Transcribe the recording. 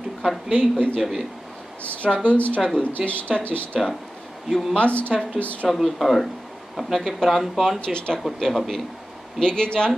একটু খাটলেই হয়ে যাবে। স্ট্রাগল, স্ট্রাগল, চেষ্টা, চেষ্টা। You must have to struggle hard. আপনাকে প্রাণপণ চেষ্টা করতে হবে। লেগে যান।